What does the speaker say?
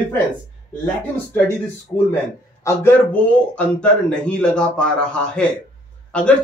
Difference, let him study the school man. अगर वो अंतर नहीं लगा पा रहा है, अगर।